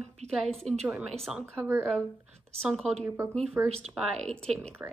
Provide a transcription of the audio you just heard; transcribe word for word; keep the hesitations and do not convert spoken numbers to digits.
I hope you guys enjoy my song cover of the song called You Broke Me First by Tate McRae.